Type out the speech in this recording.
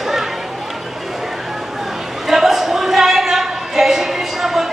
जब वो स्कूल जाए ना, जय श्री कृष्ण बोलते।